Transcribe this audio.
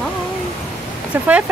Se fue de